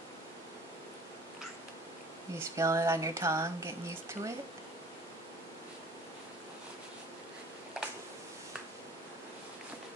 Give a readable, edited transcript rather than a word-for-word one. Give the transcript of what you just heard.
You just feeling it on your tongue, getting used to it?